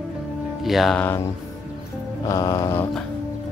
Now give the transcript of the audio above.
yang.